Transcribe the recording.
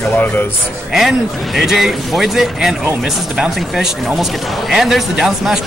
A lot of those. And AJ avoids it, and oh, misses the bouncing fish and almost gets. And there's the down smash.